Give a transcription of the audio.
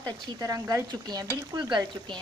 अच्छी तरह गल चुके हैं, बिल्कुल गल चुके हैं।